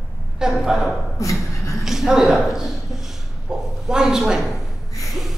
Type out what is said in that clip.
Heaven, Fido, tell me about this. Well, why are you so angry?